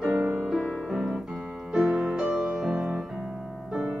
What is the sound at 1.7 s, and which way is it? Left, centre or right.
Music, centre.